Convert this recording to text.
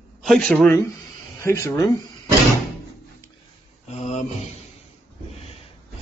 Heaps of room, heaps of room.